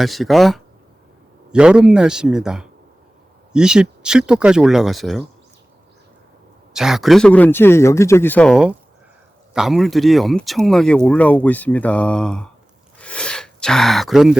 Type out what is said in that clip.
날씨가 여름 날씨입니다. 27도까지 올라갔어요. 자, 그래서 그런지 여기저기서 나물들이 엄청나게 올라오고 있습니다. 자, 그런데.